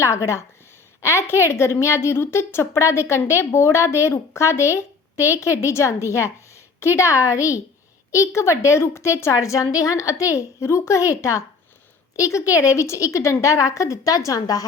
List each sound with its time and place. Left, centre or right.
0.0 s a woman's voice: left